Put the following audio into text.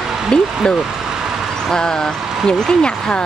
Biết được những cái nhà thờ.